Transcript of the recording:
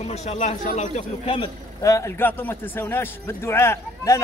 ان شاء الله، ان شاء الله وتاكلوا كامل الكاطو، ما تنسوناش بالدعاء لنا.